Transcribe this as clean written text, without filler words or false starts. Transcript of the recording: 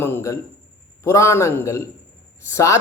புராணங்கள்,